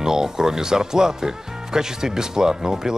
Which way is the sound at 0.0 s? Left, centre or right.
Centre.